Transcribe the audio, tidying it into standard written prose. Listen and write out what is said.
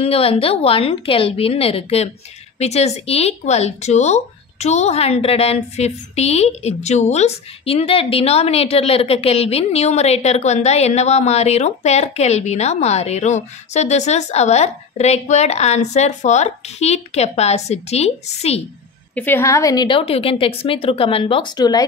இங்கே வந்து 1 கெல்வின் இருக்குது, which is equal to 250 joules. இந்த டினாமினேட்டரில் இருக்க கெல்வின் நியூமரேட்டருக்கு வந்தால் என்னவா மாறிடும்? பெர் கெல்வினாக மாறிடும். So this is our required answer for heat capacity C. If you have any doubt, you can text me through comment box. Do like.